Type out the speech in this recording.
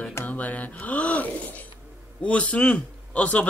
Kan jo bare Osen! Og så.